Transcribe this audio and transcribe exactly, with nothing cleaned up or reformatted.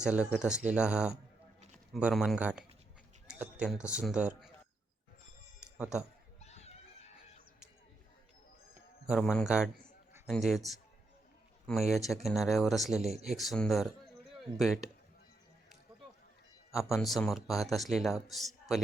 लगत असलेला हा बर्मन घाट अत्यंत सुंदर होता. बर्मन घाट म्हणजेच मैयाच्या किनाऱ्यावर असलेले एक सुंदर बेट. आपण समोर पाहत असलेला पली.